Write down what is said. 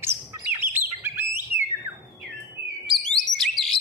(no speech)